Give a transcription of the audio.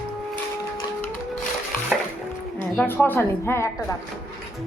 হ্যাঁ, শশা নিন। হ্যাঁ, একটা রাখ।